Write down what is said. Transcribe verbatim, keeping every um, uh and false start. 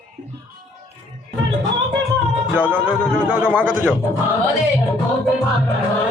যাও যাও যাও যাও যাও যাও, মার কাছে যাও।